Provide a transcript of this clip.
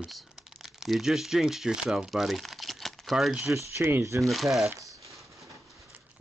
You just jinxed yourself, buddy. Cards just changed in the packs.